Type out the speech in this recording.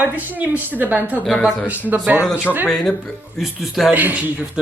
Kardeşin yemişti de ben tadına bakmıştım da Sonra da çok beğenmiştim. Beğenip üst üste her gün çiğ köfte.